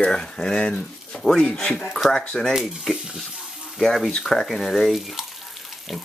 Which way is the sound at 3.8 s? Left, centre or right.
Centre.